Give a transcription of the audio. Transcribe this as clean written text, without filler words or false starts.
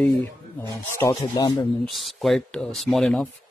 Stock headlamp, and it's quite small enough.